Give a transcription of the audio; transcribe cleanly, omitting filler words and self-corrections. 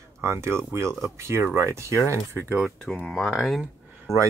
Until will appear right here. And if we go to mine, right